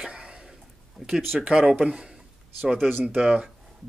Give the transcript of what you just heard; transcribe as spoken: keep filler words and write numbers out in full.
It keeps your cut open so it doesn't uh,